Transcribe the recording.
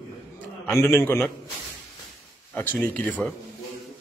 Ànd nañ ko nag ak suñuy kilifa.